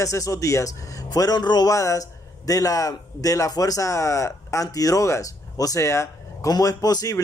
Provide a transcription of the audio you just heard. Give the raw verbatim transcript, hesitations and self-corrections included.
Esos días fueron robadas de la, de la fuerza antidrogas. O sea, ¿cómo es posible?